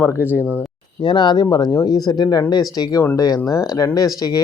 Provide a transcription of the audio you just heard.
Work ചെയ്യുന്നത്. ഞാൻ ആദ്യം പറഞ്ഞു ഈ സെറ്റിന് 2 STK ഉണ്ട് എന്ന്. 2 STK.